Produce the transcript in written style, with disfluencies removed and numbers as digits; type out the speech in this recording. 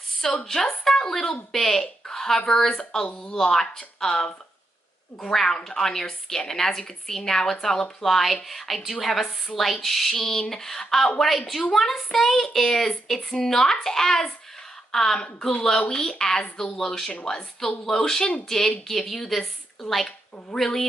So just that little bit covers a lot of ground on your skin. And as you can see now, it's all applied. I do have a slight sheen. What I do want to say is it's not as glowy as the lotion was. The lotion did give you this like really